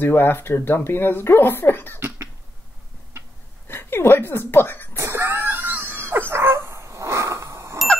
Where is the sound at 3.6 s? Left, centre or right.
Left.